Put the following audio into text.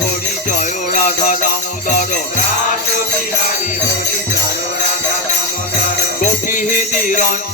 Hari Joy Radha Damodar. Ras Bihari Hari Joy Radha Damodar. Gopi.